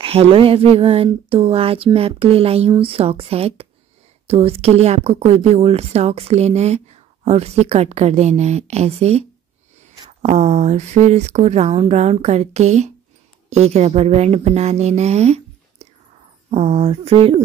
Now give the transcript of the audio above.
Hello everyone, तो आज मैं आपके लिए लाई हूँ सॉक्स हैक। तो उसके लिए आपको कोई भी ओल्ड सॉक्स लेना है और उसे कट कर देना है ऐसे, और फिर उसको राउंड राउंड करके एक रबर बैंड बना लेना है और फिर।